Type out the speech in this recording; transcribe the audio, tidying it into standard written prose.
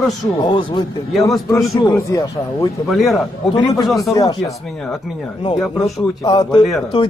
Прошу. Auzi, uite, Я вас tu nu te прошу. Gruzi așa, uite. Tu Валера, убери, пожалуйста, nu te gruzi așa. руки от меня. Я Nu, nu, прошу тебя, Валера. Tu.